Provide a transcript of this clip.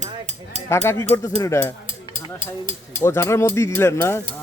কাকা কি করতেছেন এটা? ও ঝাঁটার মধ্যেই দিলেন না?